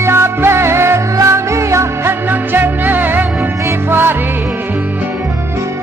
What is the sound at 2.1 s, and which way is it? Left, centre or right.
Music, right.